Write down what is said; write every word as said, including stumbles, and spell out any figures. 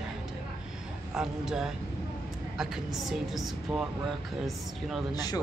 And uh, I can see the support workers, you know, the network. Sure.